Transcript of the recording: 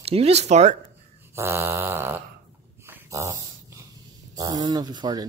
Did you just fart? I don't know if you farted.